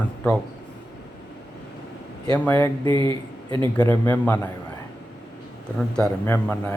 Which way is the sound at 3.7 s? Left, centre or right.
Centre.